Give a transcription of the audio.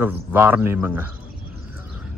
Waarneminge.